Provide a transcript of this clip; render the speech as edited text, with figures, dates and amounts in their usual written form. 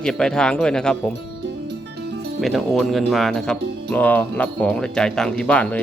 เก็บปลายทางด้วยนะครับผม ไม่ต้องโอนเงินมานะครับ รอรับของและจ่ายตังค์ที่บ้านเลย